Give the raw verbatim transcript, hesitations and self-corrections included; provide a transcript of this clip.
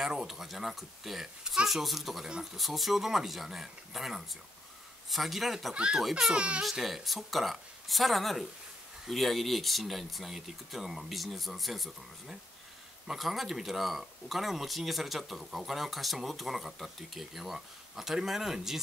野郎とかじゃなくって、訴訟するとかではなくて、訴訟止まりじゃねダメなんですよ。詐欺られたことをエピソードにして、そっからさらなる売上利益信頼につなげていくっていうのが、まあビジネスのセンスだと思うんですね。まあ、考えてみたら、お金を持ち逃げされちゃったとか、お金を貸して戻ってこなかったっていう経験は当たり前のように人